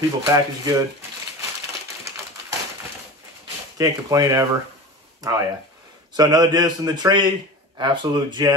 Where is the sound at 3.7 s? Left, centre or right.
Centre.